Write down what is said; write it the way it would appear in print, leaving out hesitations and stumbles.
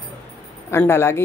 And అలాగే.